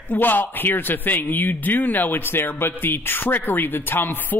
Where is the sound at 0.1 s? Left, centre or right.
Left.